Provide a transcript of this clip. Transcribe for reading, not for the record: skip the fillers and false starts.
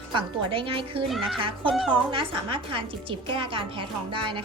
ฝังตัวได้ง่ายขึ้นนะคะ คนท้องนะสามารถทานจิบๆแก้อาการแพ้ท้องได้นะคะ